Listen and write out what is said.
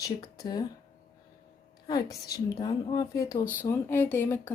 Çıktı. Herkese şimdiden afiyet olsun. Evde Yemek.